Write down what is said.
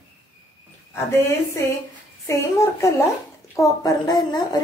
അതേ സെയിം വർക്കല്ല, കോപ്പറിന്റെ തന്നെ ഒരു.